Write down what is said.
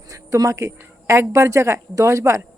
তোমাকে একবার জায়গায় 10 বার।